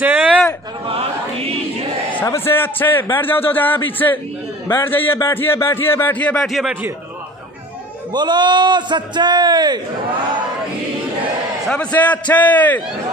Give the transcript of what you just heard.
सबसे अच्छे। बैठ जाओ जो जहां बीच से बैठ जाइए, बैठिए बैठिए बैठिए बैठिए बैठिए। बोलो सच्चे सबसे अच्छे।